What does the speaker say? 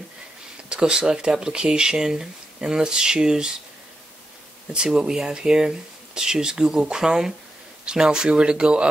Let's go select application, and let's see what we have here. Let's choose Google Chrome. So now if we were to go up